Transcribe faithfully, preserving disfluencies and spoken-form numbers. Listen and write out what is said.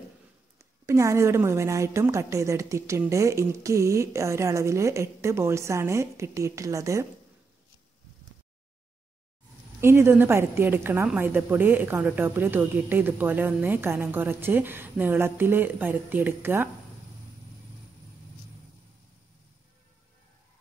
ഇപ്പം ഞാനിതോടെ മുഴുവനായിട്ടും കട്ട് ചെയ്തെടുത്തിട്ടുണ്ട്. എനിക്ക് ഈ ഒരളവിൽ എട്ട് ബോൾസാണ് കിട്ടിയിട്ടുള്ളത്. ഇനി ഇതൊന്ന് പരത്തിയെടുക്കണം. മൈദപ്പൊടി കൗണ്ടർ ടോപ്പിൽ തൂക്കിയിട്ട് ഇതുപോലെ ഒന്ന് കനം കുറച്ച് നീളത്തിൽ പരത്തിയെടുക്കുക.